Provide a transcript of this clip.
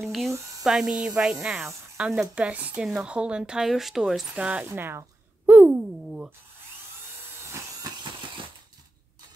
You buy me right now. I'm the best in the whole entire store right now. Woo!